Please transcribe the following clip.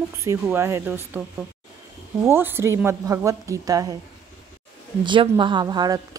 से हुआ है दोस्तों, वो श्रीमद् भगवत गीता है। जब महाभारत।